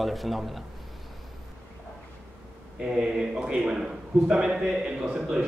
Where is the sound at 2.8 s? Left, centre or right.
Centre.